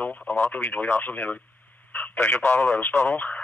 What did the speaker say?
A má to být dvojnásobně. Takže pánové, dostanu.